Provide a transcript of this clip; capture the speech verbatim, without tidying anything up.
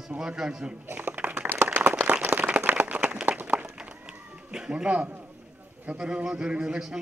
శుభాకాంక్షలు. మొన్న గత నెలలో జరిగిన ఎలక్షన్.